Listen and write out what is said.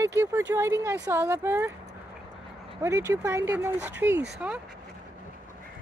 Thank you for joining us, Oliver. What did you find in those trees, huh?